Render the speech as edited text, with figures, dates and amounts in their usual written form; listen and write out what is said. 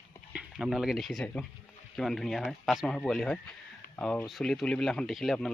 আপোনালোকে দেখিছে এইটো কিমান ধুনীয়া হয়, 5 মাহৰ পোৱালি হয়। আৰু চুলি তুলিবিলাখন দেখিলে আপোনালোকে।